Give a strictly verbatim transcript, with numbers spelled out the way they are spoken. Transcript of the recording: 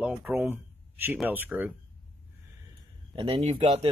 Long chrome sheet metal screw. And then you've got this.